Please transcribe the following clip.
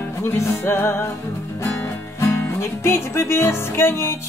Небеса. Мне петь бы бесконечно.